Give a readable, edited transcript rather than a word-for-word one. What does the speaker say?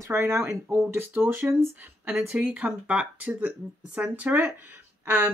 thrown out in all distortions, and until you come back to the center it.